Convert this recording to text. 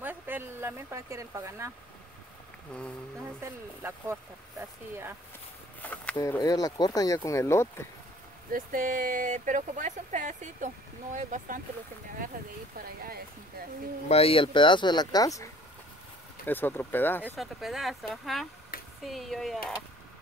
Pues la milpa quiere el paganá. Entonces él la corta, así ya. Pero ellos la cortan ya con elote. Pero como es un pedacito, no es bastante lo que me agarra de ahí para allá, es un pedacito. Va, y el pedazo de la casa es otro pedazo. Es otro pedazo, ajá. Sí, yo ya.